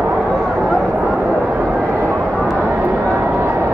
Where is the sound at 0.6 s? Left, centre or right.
Centre.